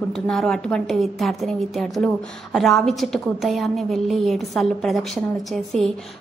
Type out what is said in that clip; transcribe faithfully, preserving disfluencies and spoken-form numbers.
ఉంటున్నారు. అటువంటి విద్యార్థిని విద్యార్థులు రావి చెట్టుకు ఉదయాన్నే వెళ్ళి ఏడుసార్లు ప్రదక్షిణలు చేసి.